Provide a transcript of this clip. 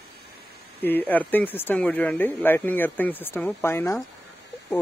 ఈ earthing system కూడా చూడండి, lightning earthing system పైన.